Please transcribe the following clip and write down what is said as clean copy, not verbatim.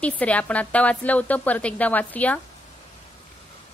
तिसऱ्या. आपण आता वाचलं होतं, परत एकदा वाचूया.